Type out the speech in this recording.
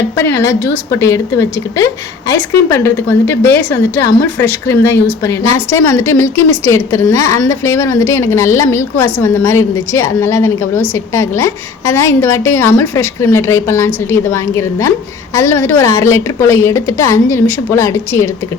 Cut பண்ணி நல்லா juice போட்டு எடுத்து வச்சுக்கிட்டு ஐஸ்கிரீம் பண்ணுறதுக்கு வந்துட்டு பேஸ் வந்துட்டு அமுல் ஃப்ரெஷ் க்ரீம் தான் யூஸ் பண்ணியிருந்தேன். லாஸ்ட் டைம் வந்துட்டு மில்கி மிஸ்ட் எடுத்திருந்தேன். அந்த ஃப்ளேவர் வந்துட்டு எனக்கு நல்லா மில்க் வாசம் வந்த மாதிரி இருந்துச்சு. அதனால அது எனக்கு அவ்வளோ செட் ஆகலை. அதான் இந்த வாட்டி அமுல் ஃப்ரெஷ் க்ரீமில் ட்ரை பண்ணலான்னு சொல்லிட்டு இதை வாங்கியிருந்தேன். அதில் வந்துட்டு ஒரு 1/2 லிட்டர் போல் எடுத்துட்டு 5 நிமிஷம் போல் அடித்து எடுத்துக்கிட்டேன்.